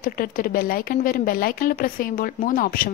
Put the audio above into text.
തൊട്ടടുത്തൊരു ബെല്ലൈക്കൺ വരും. ബെല്ലൈക്കണിൽ പ്രസ് ചെയ്യുമ്പോൾ മൂന്ന് ഓപ്ഷൻ.